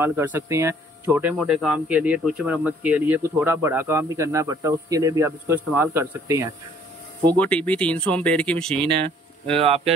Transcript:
कर सकते हैं। छोटे मोटे काम के लिए, टुच मरम्मत के लिए, कोई थोड़ा बड़ा काम भी करना पड़ता है उसके लिए भी आप इसको इस्तेमाल कर सकते हैं। फुगो TB 300 ampere की मशीन है। आपके।